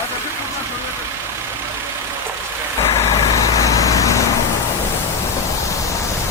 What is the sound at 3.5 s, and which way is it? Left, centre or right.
Vehicle, left.